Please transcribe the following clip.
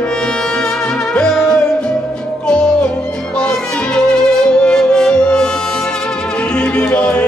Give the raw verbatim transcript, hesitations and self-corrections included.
Ten compasión, mi vida.